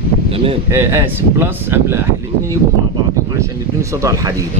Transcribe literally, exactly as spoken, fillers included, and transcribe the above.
تمام. آه اسف، plus أملاح، الاثنين يبقوا مع بعضهم عشان يدوني صدى الحديد.